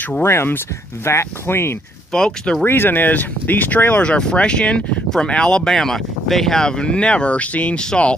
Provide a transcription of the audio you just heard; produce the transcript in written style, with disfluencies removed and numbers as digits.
Rims that clean. Folks, the reason is these trailers are fresh in from Alabama. They have never seen salt.